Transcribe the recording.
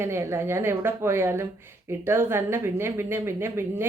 അങ്ങനെയല്ല, ഞാൻ എവിടെ പോയാലും ഇട്ടത് തന്നെ പിന്നെയും പിന്നെയും പിന്നെയും പിന്നെ.